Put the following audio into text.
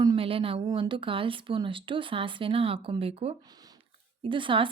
ಮೇಲೆ ನಾವು ಒಂದು 1/4 ಸ್ಪೂನಷ್ಟು ಸಾಸಿವೆನ ಹಾಕ್ಕೊಬೇಕು. ಇದು ಸಾಸಿವೆ.